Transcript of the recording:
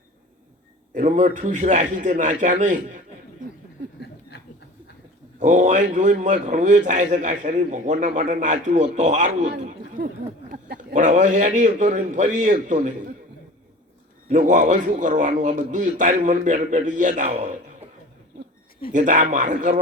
એટલે મેં ઠૂસ રાખી તે નાચ્યા નહીં. હવે હું અહીં જોઈને મને ઘણું એ થાય છે કે આ શરીર ભગવાનના માટે નાચ્યું હોત તો સારું હતું, પણ હવે હેડી શકતો નહીં, ફરી શકતો નહીં. લોકો હવે શું કરવાનું? આ બધું તારી મન બેઠે બેઠે યાદ આવે કે આ મારે કરવા.